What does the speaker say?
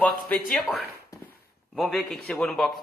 Box Petico. Vamos ver o que que chegou no box.